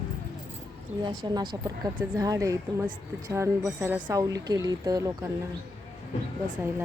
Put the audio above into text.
हे अशा ना अशा प्रकारचे झाड आहे इथं. मस्त छान बसायला सावली केली इथं लोकांना बसायला.